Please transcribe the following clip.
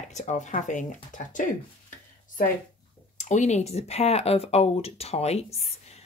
Of having a tattoo. So all you need is a pair of old tights.